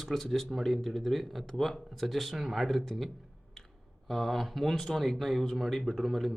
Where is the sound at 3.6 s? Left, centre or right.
Centre.